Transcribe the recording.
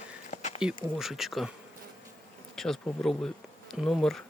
І ошечка. Сейчас попробую номер.